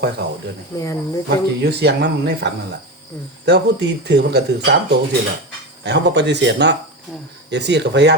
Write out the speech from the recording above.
ค่อยเข้าเดี๋ยวนี้ แม่น มักจะอยู่เสี่ยงนำในฝันนั่นล่ะ แต่ว่าผู้ตีถือมันก็ถือสามตัวจังซี่ล่ะ ให้เฮาบ่ปฏิเสธเนาะ เอฟซีก็พยายาม